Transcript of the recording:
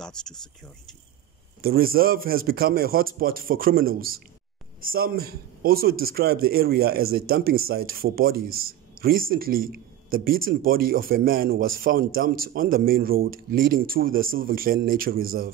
To security. The reserve has become a hotspot for criminals. Some also describe the area as a dumping site for bodies. Recently, the beaten body of a man was found dumped on the main road leading to the Silverglen Nature Reserve.